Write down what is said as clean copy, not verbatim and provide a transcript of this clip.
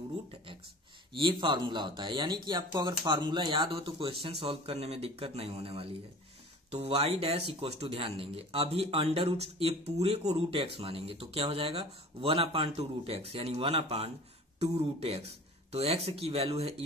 Root x, ये formula होता है। यानी कि आपको अगर फार्मूला याद हो तो क्वेश्चन सॉल्व करने में दिक्कत नहीं होने वाली है। तो y dash equal to, ध्यान देंगे अभी अंडर रूट ये पूरे को रूट एक्स मानेंगे तो क्या हो जाएगा 1/2 रूट एक्स, यानी 1/2 रूट एक्स। तो x की वैल्यू है।